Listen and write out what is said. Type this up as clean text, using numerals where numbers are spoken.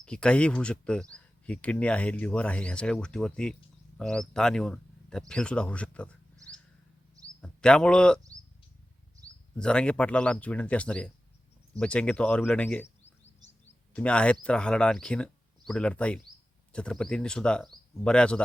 की काहीही होऊ शकतं. ही किडनी आहे, लिव्हर आहे, ह्या सगळ्या गोष्टीवरती ताण येऊन त्या फेलसुद्धा होऊ शकतात. त्यामुळं जरांगे पाटलाला आमची विनंती असणार आहे, बचेंगे तो और भी लढेंगे. तुम्ही आहेत तर हा लढा आणखीन पुढे लढता येईल. छत्रपतींनीसुद्धा बऱ्याचदा.